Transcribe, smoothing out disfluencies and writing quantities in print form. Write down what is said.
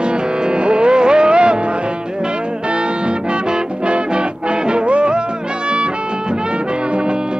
Oh, my dear.